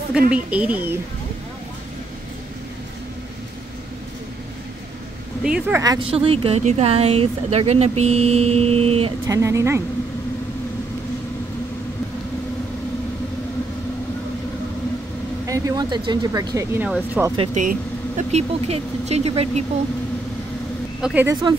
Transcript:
Is going to be 80. These were actually good, you guys. They're going to be $10.99. And if you want the gingerbread kit, you know it's $12.50. The people kit, the gingerbread people. Okay, this one's